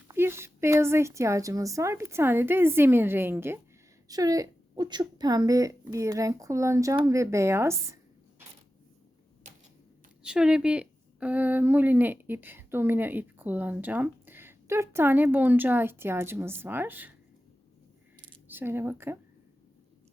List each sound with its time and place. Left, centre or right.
0.1 s a woman's voice: centre
10.2 s a woman's voice: centre
18.4 s a woman's voice: centre